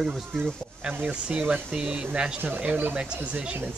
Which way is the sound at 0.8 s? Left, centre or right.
Right.